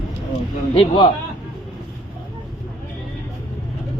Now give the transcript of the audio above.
நீ போ.